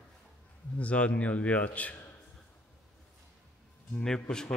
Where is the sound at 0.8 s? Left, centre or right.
Left.